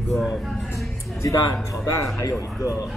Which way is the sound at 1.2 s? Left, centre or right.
Left.